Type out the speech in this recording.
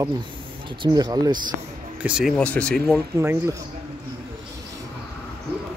Haben so ziemlich alles gesehen, was wir sehen wollten eigentlich.